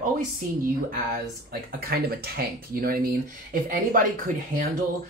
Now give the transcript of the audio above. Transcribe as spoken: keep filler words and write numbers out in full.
Always seen you as like a kind of a tank, you know what I mean? If anybody could handle